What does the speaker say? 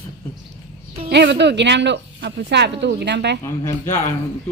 เอ้ยประตูกินน้ำลูกเอาผู้ชายประตูกินน้ำไป มันแฮมจ้า.